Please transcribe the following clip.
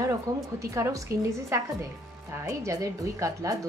রকম ক্ষতিকারক skin disease দেখা দেয়। তাই যাদের দই কাতলা,